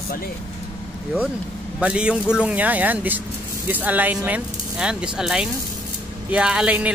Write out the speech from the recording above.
Bali. Yun. Bali yung gulong niya, yan, disalignment. Yan, disalign. I-align nila.